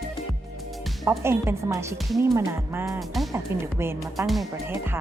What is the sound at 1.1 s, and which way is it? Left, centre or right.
Speech, centre.